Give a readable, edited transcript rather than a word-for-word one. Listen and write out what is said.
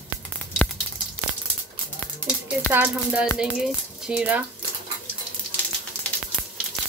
इसके साथ हम डाल देंगे जीरा।